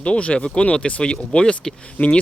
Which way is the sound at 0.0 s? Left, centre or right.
Left.